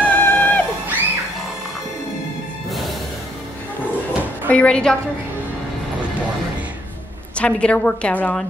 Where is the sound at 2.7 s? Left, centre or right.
Centre.